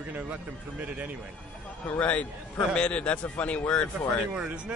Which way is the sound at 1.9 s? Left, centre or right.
Left.